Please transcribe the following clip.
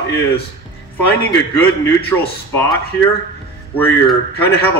Is finding a good neutral spot here where you're kind of have a